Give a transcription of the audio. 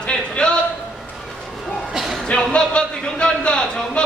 제 차렷! 제 엄마 아빠한테 경례합니다. 제 엄마.